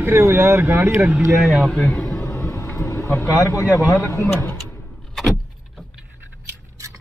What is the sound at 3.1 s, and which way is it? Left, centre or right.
A man's voice, left.